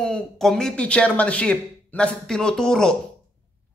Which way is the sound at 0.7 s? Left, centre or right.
Left.